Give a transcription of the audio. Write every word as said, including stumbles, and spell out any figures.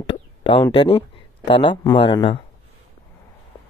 टाउंट यानी ताना मारना।